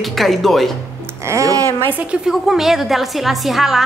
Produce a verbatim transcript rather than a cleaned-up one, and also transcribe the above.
Que cair dói. É, mas é que eu fico com medo dela, sei lá, se ralar.